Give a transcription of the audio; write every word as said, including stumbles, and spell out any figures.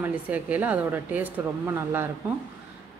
மல்லி சேர்க்கையில் அதோடய டேஸ்ட்டு ரொம்ப நல்லாயிருக்கும்.